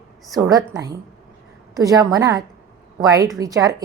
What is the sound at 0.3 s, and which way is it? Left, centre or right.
A woman's voice, centre.